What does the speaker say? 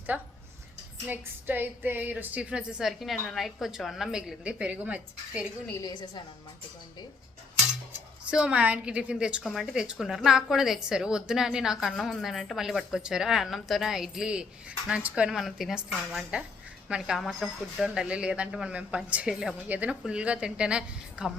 Next అయితే ఈరోజు tiffin వచ్చేసరికి నేను నైట్ కొంచెం అన్నం మిగిలింది, పెరుగు నీళ్ళు వేసేసాను అనమాట. ఇదిగోండి. సో మా ఆయనకి టిఫిన్ తెచ్చుకోమంటే తెచ్చుకున్నారు, నాకు కూడా తెచ్చారు. వద్దునని నాకు అన్నం ఉందని అంటే మళ్ళీ పట్టుకొచ్చారు. ఆ అన్నంతోనే ఇడ్లీ నంచుకొని మనం తినేస్తాం అనమాట. మనకి ఆ మాత్రం ఫుడ్ ఉండాలి, లేదంటే మనం ఏం పని చేయలేము. ఏదైనా ఫుల్గా తింటేనే కమ్మ.